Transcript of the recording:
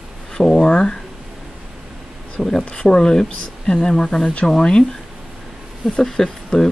4. So we got the 4 loops, and then we're going to join with the fifth loop.